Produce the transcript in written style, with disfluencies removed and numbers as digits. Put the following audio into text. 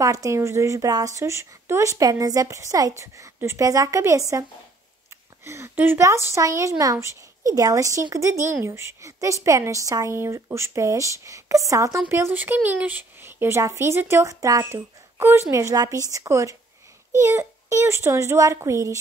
Partem os dois braços, duas pernas a preceito, dos pés à cabeça. Dos braços saem as mãos e delas cinco dedinhos. Das pernas saem os pés que saltam pelos caminhos. Eu já fiz o teu retrato com os meus lápis de cor e os tons do arco-íris.